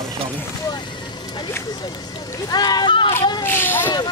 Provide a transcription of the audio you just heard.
What?